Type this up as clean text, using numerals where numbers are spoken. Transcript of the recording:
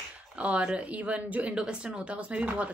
और इवन जो Indo western होता है उसमें भी बहुत।